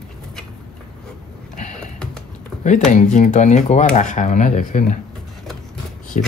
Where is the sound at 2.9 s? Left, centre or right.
Centre.